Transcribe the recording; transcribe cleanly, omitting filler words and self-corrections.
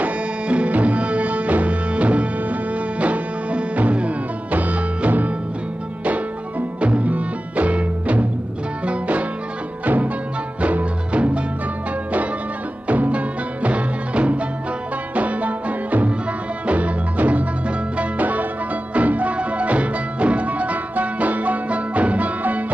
(no speech)